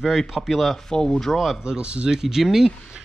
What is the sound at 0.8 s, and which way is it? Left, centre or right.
Speech, centre.